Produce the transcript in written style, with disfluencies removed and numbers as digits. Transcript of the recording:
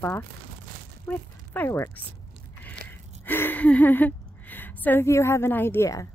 Off with fireworks. So if you have an idea